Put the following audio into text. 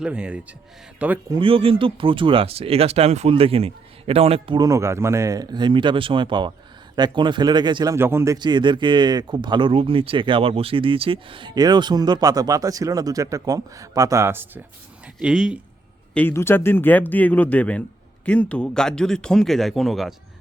ভেঙে দিচ্ছে। তবে কুঁড়িও কিন্তু প্রচুর আসছে। এই গাছটা আমি ফুল দেখিনি, এটা অনেক পুরনো গাছ, মানে সেই মিট আপের সময় পাওয়া। এক কোণে ফেলে রেখেছিলাম, যখন দেখছি এদেরকে খুব ভালো রূপ নিচ্ছে, একে আবার বসিয়ে দিয়েছি। এরও সুন্দর পাতা, পাতা ছিল না, দু চারটা কম পাতা আসছে। এই 2-4 দিন গ্যাপ দিয়ে এগুলো দেবেন, কিন্তু গাছ যদি থমকে যায় কোনো গাছ,